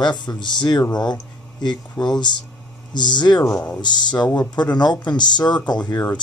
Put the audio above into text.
F of 0 equals 0. So we'll put an open circle here.